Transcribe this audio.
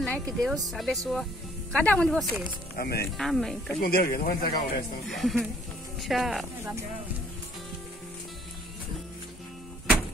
Né? Que Deus abençoe cada um de vocês. Amém. Amém. Então... Com Deus, gente. Não vou entregar o resto. Tchau.